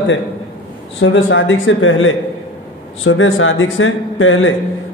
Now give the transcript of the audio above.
है सुबह सादिक से पहले, सुबह सादिक से पहले।